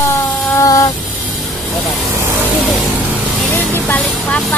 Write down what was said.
Ini di Balikpapan.